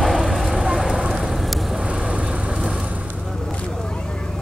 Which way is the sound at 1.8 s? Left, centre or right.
Centre.